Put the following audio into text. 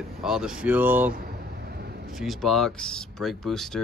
All the fuel, fuse box, brake booster.